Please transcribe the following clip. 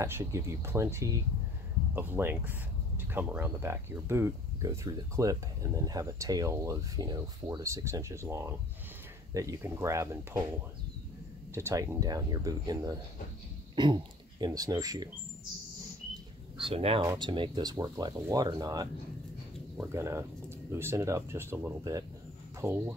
That should give you plenty of length to come around the back of your boot, go through the clip, and then have a tail of, you know, 4 to 6 inches long that you can grab and pull to tighten down your boot in the snowshoe. So now, to make this work like a Waterknot, we're gonna loosen it up just a little bit, pull